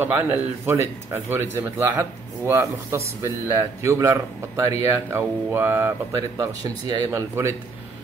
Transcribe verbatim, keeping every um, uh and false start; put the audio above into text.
طبعا الفوليد، الفوليد زي ما تلاحظ هو مختص بال tubular بطاريات أو بطارية الطاقة الشمسية أيضا الفوليد.